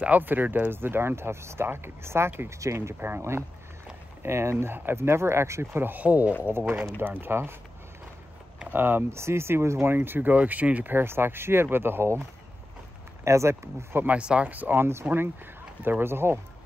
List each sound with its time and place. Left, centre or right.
0.0 s speech: right
8.5 s speech: right
14.0 s speech: centre; by 16.3 s right